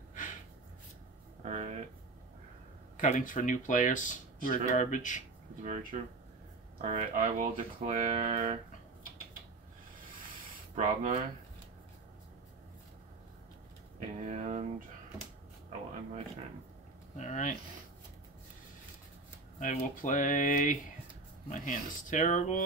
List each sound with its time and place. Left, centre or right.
1.4 s a sound: right
3.0 s speech: left
5.6 s speech: right
10.7 s speech: right
13.9 s a sound: right
17.2 s speech: left
19.6 s speech: left